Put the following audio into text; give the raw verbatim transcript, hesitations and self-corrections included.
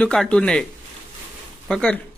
काटू नये. पकड.